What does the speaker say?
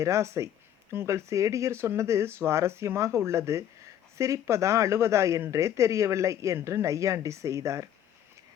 நிராசை. உங்கள் சேடியர் சொன்னது சுவாரஸ்யமாக உள்ளது. சிரிப்பதா அழுவதா என்றே தெரியவில்லை என்று நையாண்டி செய்தார்.